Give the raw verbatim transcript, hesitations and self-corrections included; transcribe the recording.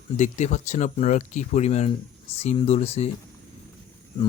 দেখতে পাচ্ছেন আপনারা কি পরিমাণ সিম ধরেছে।